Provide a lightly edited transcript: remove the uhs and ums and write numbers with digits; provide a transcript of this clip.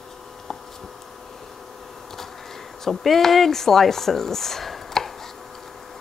So big slices.